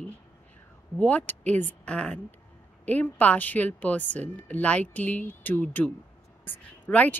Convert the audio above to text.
What is an impartial person likely to do? Write